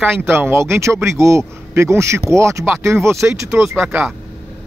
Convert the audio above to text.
Cá então? Alguém te obrigou, pegou um chicote, bateu em você e te trouxe pra cá?